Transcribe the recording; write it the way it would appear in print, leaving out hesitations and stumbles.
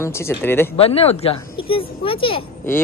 आमची छत्री दे. बंद नाही होत का? कोणाची आहे? ही.